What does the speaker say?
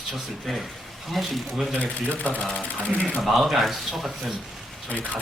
지쳤을 때 한 번씩 이 공연장에 들렸다가 가는 약간 마음의 안식처 같은 저희.